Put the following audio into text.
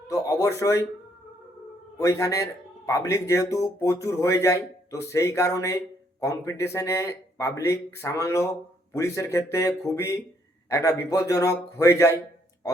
তো অবশ্যই ওইখানের পাবলিক যেহেতু প্রচুর হয়ে যায়, তো সেই কারণে কম্পিটিশানে পাবলিক সামান্য পুলিশের ক্ষেত্রে খুবই একটা বিপজ্জনক হয়ে যায়।